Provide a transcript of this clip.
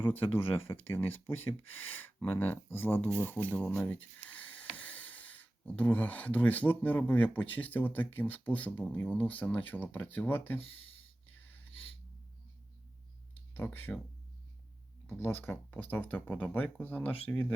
Це дуже ефективний спосіб. У мене з ладу виходило навіть другий слот не робив, я почистив таким способом, і воно все почало працювати. Так що, будь ласка, поставте вподобайку за наше відео.